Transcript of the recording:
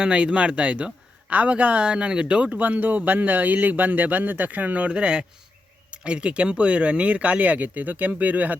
ಇದು ಮಾಡ್ತಾಯಿದ್ದು. ಆವಾಗ ನನಗೆ ಡೌಟ್ ಬಂದು ಇಲ್ಲಿಗೆ ಬಂದೆ. ಬಂದ ತಕ್ಷಣ ನೋಡಿದ್ರೆ ಇದಕ್ಕೆ ಕೆಂಪು ಇರುವೆ, ನೀರು ಖಾಲಿಯಾಗಿತ್ತು. ಇದು ಕೆಂಪು ಇರುವೆ.